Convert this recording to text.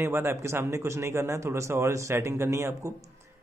के बाद आपके सामने कुछ नहीं करना है, थोड़ा सा और सेटिंग करनी है आपको।